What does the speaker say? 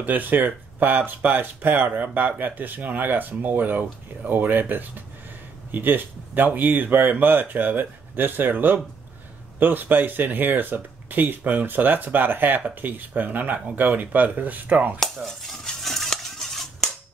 This here 5-spice powder, I about got this going. I got some more though over there, but you just don't use very much of it. This here little space in here is a teaspoon, so that's about a half a teaspoon. I'm not going to go any further because it's strong stuff.